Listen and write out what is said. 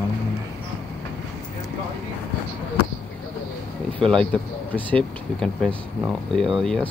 If you like the receipt, you can press no or yes.